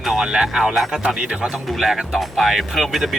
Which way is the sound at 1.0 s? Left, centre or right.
Right.